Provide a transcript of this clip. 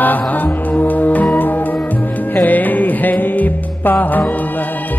Amor, hey, hey, Paula.